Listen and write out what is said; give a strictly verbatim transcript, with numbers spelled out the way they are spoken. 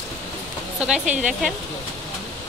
So guys এই দেখেন।